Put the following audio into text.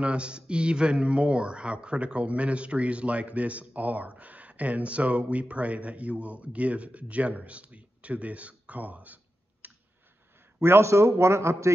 Us even more how critical ministries like this are. And so we pray that you will give generously to this cause. We also want to update